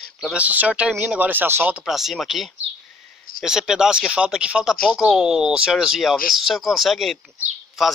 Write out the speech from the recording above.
Para ver se o senhor termina agora esse asfalto para cima aqui. Esse pedaço que falta aqui, falta pouco, senhor Uziel. Vê se o senhor consegue fazer.